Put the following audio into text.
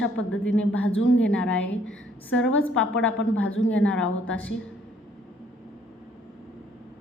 अशा पद्धतीने भाजून घेणार आहे. सर्वच पापड आपण भाजून घेणार आहोत असे.